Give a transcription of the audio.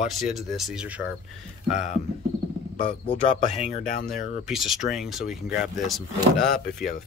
Watch the edge of this, these are sharp. But we'll drop a hanger down there or a piece of string so we can grab this and pull it up. If you have a